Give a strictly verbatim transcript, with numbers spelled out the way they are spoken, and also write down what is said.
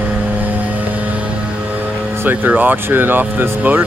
Looks like they're auctioning off this motorcycle.